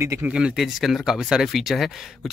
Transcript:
देखने को मिलती है, जिसके अंदर काफ़ी सारे फीचर है। कुछ।